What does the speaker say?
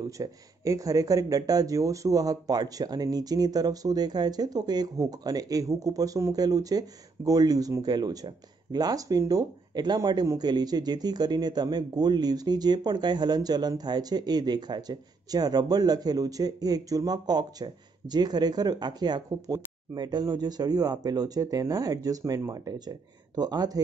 છે. એ ખરેખર એક ડટ્ટા જેવો સુવાહક પાર્ટ છે અને નીચેની તરફ શું દેખાય છે? તો કે એક હુક, અને એ હુક ઉપર શું મૂકેલું છે? ગોલ્ડ લીવ્સ મૂકેલું છે. ગ્લાસ વિન્ડો એટલા માટે મૂકેલી છે જેથી કરીને તમે ગોલ્ડ લીવ્સની જે પણ કાંઈ હલનચલન થાય છે એ દેખાય છે. જ્યાં રબર લખેલું છે એ એકચ્યુઅલમાં કોક છે, જે ખરેખર આખે આખું મેટલનો જે સળિયો આપેલો છે તેના એડજસ્ટમેન્ટ માટે છે. તો આ થઈ.